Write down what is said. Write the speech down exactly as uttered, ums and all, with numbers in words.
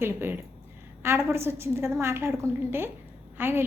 వెళ్ళిపోయాడు. ఆడపడుచు వచ్చింది కదా మాట్లాడుకుంటుంటే ఆయన.